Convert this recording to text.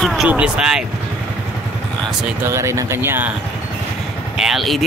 Tubeless type. So ito ka rin ang kanya LED.